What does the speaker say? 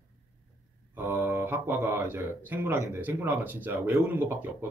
학과가 이제 생물학인데 생물학은 진짜 외우는 것밖에 없거든요.